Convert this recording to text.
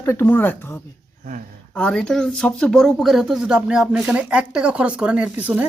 একটু মনে রাখতে হবে। আর এটার সবচেয়ে বড় উপকার হতো যদি আপনি এখানে 1 টাকা খরচ করেন এর পিছনে।